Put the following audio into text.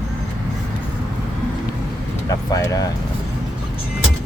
ดับไฟได้